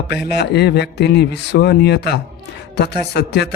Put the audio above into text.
પહેલાં એ વ્યક્તિની વિશ્વસનીયતા તથા સત્યતા.